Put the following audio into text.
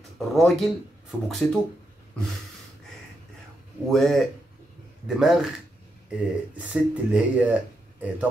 الراجل في بوكسته ودماغ الست اللي هي.